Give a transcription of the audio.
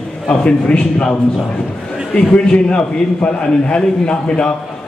Auf den frischen Traubensaft. Ich wünsche Ihnen auf jeden Fall einen herrlichen Nachmittag.